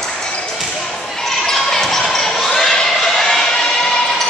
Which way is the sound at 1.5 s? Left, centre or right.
Centre.